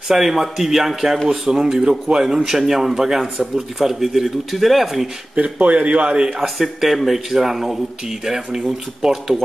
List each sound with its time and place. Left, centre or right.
0.1 s speech: centre
5.3 s speech: right
6.4 s speech: centre